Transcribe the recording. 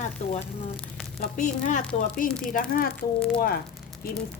ตัวทั้งนั้น เราปิ้งห้าตัว ปิ้งทีละห้าตัว กิน